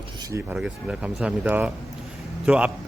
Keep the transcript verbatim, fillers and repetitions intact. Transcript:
주시기 바라겠습니다. 감사합니다. 저 앞.